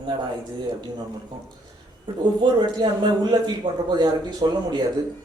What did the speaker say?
என்னடா இது அப்படின்னு ஒன்று இருக்கும். பட் ஒவ்வொரு இடத்துலையும் அந்த மாதிரி உள்ளே ஃபீல் பண்ணுறப்போ அது யார்கிட்டையும் சொல்ல முடியாது.